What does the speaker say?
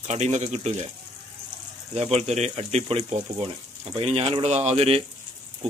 കടയിൽ നിന്നൊക്കെ കിട്ടൂലേ, അതേപോലത്തെ ഒരു അടിപൊളി പോപ്കോൺ. അപ്പോൾ ഇനി ഞാനിവിടെ ആദ്യം ഒരു